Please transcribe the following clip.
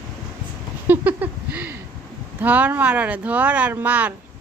ধর মার, আরে ধর আর মার।